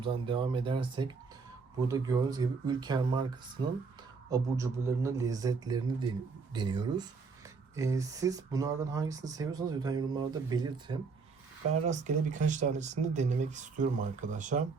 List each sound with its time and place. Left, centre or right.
0.0 s speech: centre